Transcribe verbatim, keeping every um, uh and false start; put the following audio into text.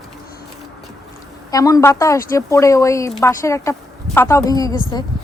এমন বাতাস যে পড়ে ওই বাঁশের একটা পাতাও ভেঙে গেছে।